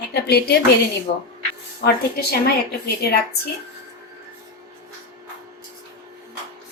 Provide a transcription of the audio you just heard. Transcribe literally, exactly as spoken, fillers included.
একটা প্লেটে বেড়ে নিব। অর্ধেকটা সেমাই একটা প্লেটে রাখছি।